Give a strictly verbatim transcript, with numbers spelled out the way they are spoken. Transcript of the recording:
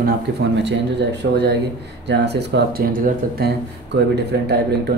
आपके फ़ोन में चेंज हो जाए, शो हो जाएगी, जहाँ से इसको आप चेंज कर सकते हैं। कोई भी different type ringtone.